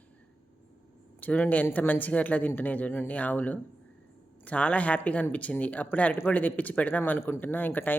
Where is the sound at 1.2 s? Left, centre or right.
Left.